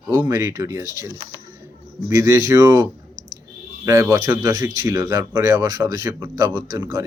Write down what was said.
খুব মেরিটোরিয়াস ছেলে। বিদেশেও প্রায় বছর দশেক ছিল, তারপরে আবার স্বদেশে প্রত্যাবর্তন করে।